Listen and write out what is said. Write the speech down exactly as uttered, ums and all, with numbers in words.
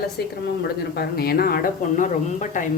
சீக்கிரமாக முடிஞ்சிடும் பாருங்கள். ஏன்னா அடை போடணும்னா ரொம்ப டைம்.